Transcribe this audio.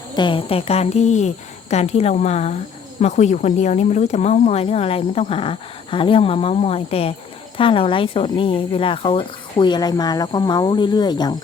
แต่การที่เรามาคุยอยู่คนเดียวนี่ไม่รู้จะเม้าท์มอยเรื่องอะไรมันต้องหาเรื่องมาเม้าท์มอย แต่ถ้าเราไลฟ์สดนี่เวลาเขาคุยอะไรมาเราก็เม้าท์เรื่อยๆอย่าง